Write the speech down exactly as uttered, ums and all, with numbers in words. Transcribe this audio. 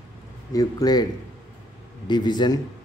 Euclid division.